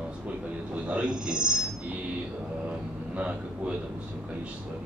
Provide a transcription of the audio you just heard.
Сколько лет вы на рынке и на какое, допустим, количество.